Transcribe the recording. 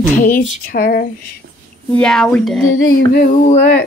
Tased her. Yeah, we did. Did it even work?